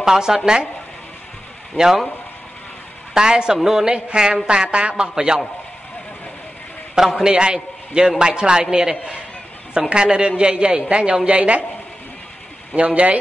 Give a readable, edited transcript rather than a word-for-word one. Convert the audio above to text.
បោសុតណាញោម។ តែសំណួរនេះហាមតាតាបោះប្រយ៉ងប្រុសគ្នាឯង យើងមិនបាច់ឆ្លើយគ្នាទេ សំខាន់នៅរឿងយាយយាយណាញោម យាយណាញោមយាយ។